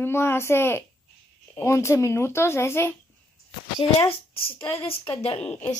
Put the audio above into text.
Hace 11 minutos ese. Se está descargando.